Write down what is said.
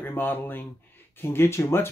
Remodeling can get you much